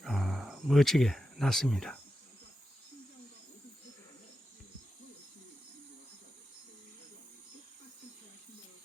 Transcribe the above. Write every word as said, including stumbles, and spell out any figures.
어, 멋지게 났습니다.